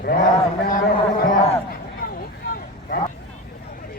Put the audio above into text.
รอสัญญาณรอความพร้อมครับ